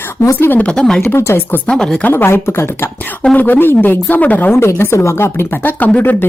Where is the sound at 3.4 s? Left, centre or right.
Left.